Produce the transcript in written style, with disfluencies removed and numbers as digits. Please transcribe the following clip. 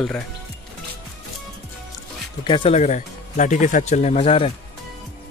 चल रहा है। तो कैसा लग रहा है लाठी के साथ चलने, मज़ा आ रहा है?